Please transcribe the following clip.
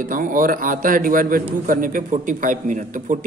देता हूँ और आता है divide by 2 करने पे 45 मिनट। तो 40।